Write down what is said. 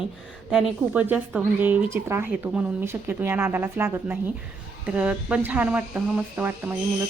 त्याने खूपच जास्त म्हणजे विचित्र आहे तो, म्हणून मी शक्यतो या नादालाच लागत नाही. तर पण छान वाटतं, मस्त वाटतं. माझी मुलं.